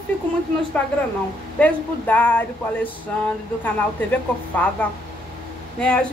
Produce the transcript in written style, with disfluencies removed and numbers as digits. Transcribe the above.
Fico muito no Instagram, não. Beijo pro Dário, pro Alexandre, do canal TV Cofada. Né? As